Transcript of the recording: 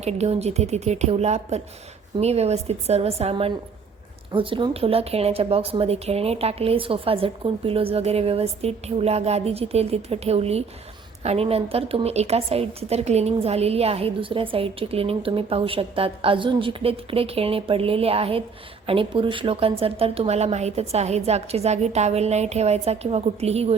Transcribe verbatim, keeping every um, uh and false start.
घेऊन जिथे तिथे ठेवला. पण मी व्यवस्थित सर्व सामान उचलून ठेवलं, खेळण्याच्या बॉक्समध्ये खेळणे टाकले, सोफा झटकून पिलोज वगैरे व्यवस्थित ठेवला, गादी जिथे तिथे ठेवली. आणि नंतर तुम्ही एका साईडची तर क्लिनिंग झालेली आहे, दुसऱ्या साईडची क्लिनिंग तुम्ही पाहू शकतात. अजून जिकडे तिकडे खेळणे पडलेले आहेत. आणि पुरुष लोकांचं तर तुम्हाला माहीतच आहे, जागच्या जागी टावेल नाही ठेवायचा किंवा कुठलीही गोष्ट.